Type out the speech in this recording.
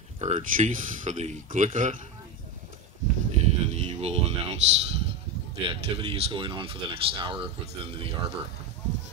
Our chief for the GLICA, and he will announce the activities going on for the next hour within the arbor.